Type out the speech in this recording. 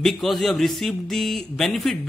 Because you have received the benefit.